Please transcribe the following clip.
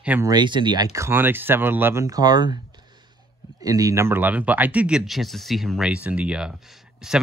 Him race in the iconic 7-Eleven car in the number 11, but I did get a chance to see him race in the